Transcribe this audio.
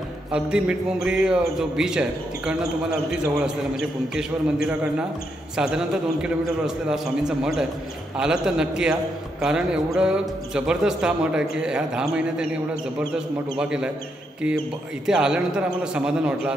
अगदी मिठमुंबरी जो बीच आहे तिकडनं तुम्हाला अगदी जवळ असलेला, म्हणजे कुणकेश्वर मंदिराकडनं साधारणतः 2 किलोमीटरवर असलेला स्वामींचा मठ आहे. आला तर नक्की या, कारण एवढं जबरदस्त हा मठ आहे की ह्या 10 महिन्यात त्यांनी एवढा जबरदस्त मठ उभा केला आहे की इथे आल्यानंतर आम्हाला समाधान वाटलं.